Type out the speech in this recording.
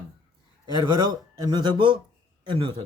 এরপরেও এমনিও থাকবো, এমনিও থাকবো।